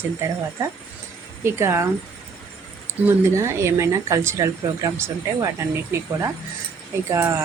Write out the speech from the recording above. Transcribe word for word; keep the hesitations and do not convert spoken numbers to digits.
తర్వాత ఇక ముందుగా ఏమైనా కల్చరల్ ప్రోగ్రామ్స్ ఉంటే వాటన్నిటిని కూడా ఇక.